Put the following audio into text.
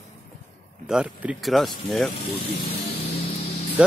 Дар прекрасная убить.